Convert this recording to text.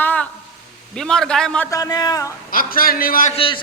બીમાર ગાય માતાને અક્ષર નિવાસી.